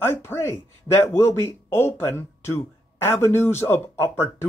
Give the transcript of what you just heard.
I pray that we'll be open to avenues of opportunity.